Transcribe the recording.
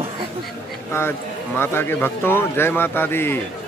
माता के भक्तों, जय माता दी।